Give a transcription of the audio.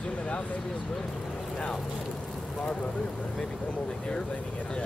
Zoom it out maybe a little. Now, Barbara, maybe come over here.